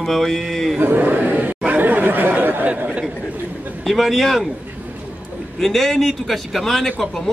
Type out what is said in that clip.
Oye! Imani yangu, twendeni tukashikamane kwa pamoja.